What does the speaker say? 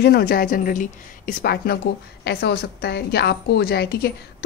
हो जाए जनरली इस पार्टनर को, ऐसा हो सकता है, या आपको हो जाए, ठीक है। तो।